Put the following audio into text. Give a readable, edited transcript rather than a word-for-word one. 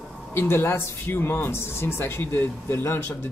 In the last few months, since actually the launch of the